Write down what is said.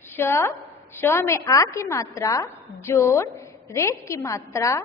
श, श में आ की मात्रा जोड़ रेफ की मात्रा।